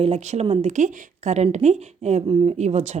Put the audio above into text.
లక్షల మందికి కరెంట్ని ఇవ్వచ్చు.